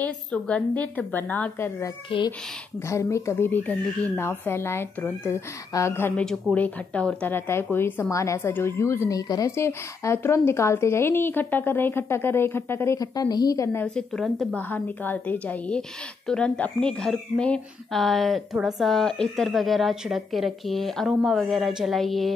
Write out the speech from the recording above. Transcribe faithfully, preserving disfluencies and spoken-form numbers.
सुगंधित बना कर रखें। घर में कभी भी गंदगी ना फैलाएं। तुरंत घर में जो कूड़े इकट्ठा होता रहता है, कोई सामान ऐसा जो यूज़ नहीं करें, उसे तुरंत निकालते जाइए। नहीं इकट्ठा कर रहे इकट्ठा कर रहे इकट्ठा कर रहे इकट्ठा नहीं करना है, उसे तुरंत बाहर निकालते जाइए। तुरंत अपने घर में थोड़ा सा इत्र वगैरह छिड़क के रखिए, अरोमा वगैरह जलाइए।